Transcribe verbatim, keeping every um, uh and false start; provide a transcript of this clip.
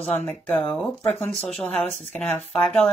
On the go. Brooklyn Social House is gonna have five dollar.